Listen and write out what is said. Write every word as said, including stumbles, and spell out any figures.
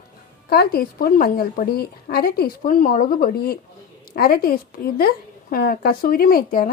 കാൽ ടീസ്പൂൺ മഞ്ഞൾപ്പൊടി, അര ടീസ്പൂൺ മുളക് പൊടി, അര ടീസ്പൂൺ ഇത് കസൂരി മേത്തിയാണ്.